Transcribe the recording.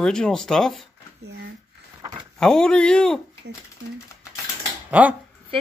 Original stuff? Yeah. How old are you? 15. Huh?